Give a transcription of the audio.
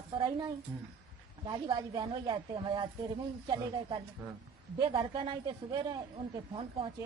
तो रही नहीं। राजी बाजी बहनों आते हमारे तेरे में ही चले गए कल। वे घर पे नहीं थे, सुबह उनके फोन पहुंचे।